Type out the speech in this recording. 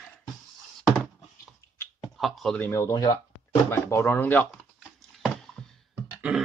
好，盒子里没有东西了，外包装扔掉。